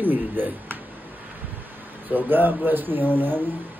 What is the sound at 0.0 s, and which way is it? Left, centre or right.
Speech, right.